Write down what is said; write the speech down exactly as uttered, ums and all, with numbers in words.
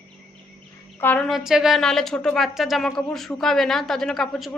কারণ হচ্ছে গিয়ে নাহলে ছোটো বাচ্চা জামা কাপড় শুকাবে না, তার জন্য কাপড় চোপড়।